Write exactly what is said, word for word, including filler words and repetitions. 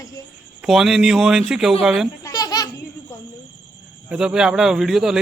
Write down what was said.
ફોને નહીં હોય ને શું કેવું કાવ્યન? એ તો પછી આપણે વિડીયો તો લઈ.